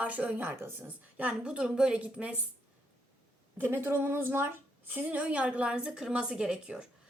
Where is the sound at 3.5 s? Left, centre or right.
Right.